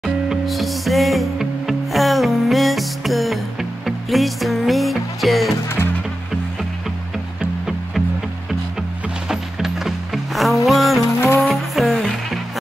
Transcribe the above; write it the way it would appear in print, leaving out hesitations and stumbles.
She said, "Hello, mister, pleased to meet you. I wanna hold her.